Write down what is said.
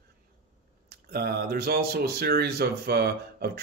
There's also a series of